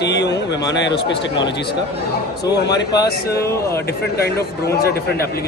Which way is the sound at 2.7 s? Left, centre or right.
Centre.